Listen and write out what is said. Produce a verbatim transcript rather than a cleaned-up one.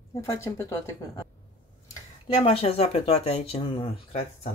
Le facem pe toate. Le-am așezat pe toate aici în cratița.